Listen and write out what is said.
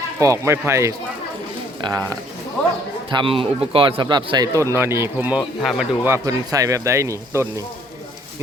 ปอกไม้ไผ่ ทำอุปกรณ์สำหรับใส่ต้นเนาะนี่ผมพามาดูว่าเพิ่นใส่แบบใดนี่ต้นนี่